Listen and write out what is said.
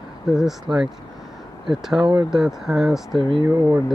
This is like a tower that has the view over the